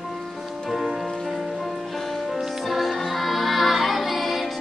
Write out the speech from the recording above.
Silent.